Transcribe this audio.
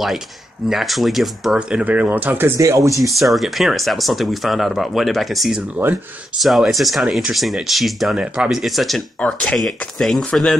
Like naturally give birth in a very long time, because they always use surrogate parents. That was something we found out about, wasn't it, back in season 1? So it's just kind of interesting that she's done it. Probably it's such an archaic thing for them.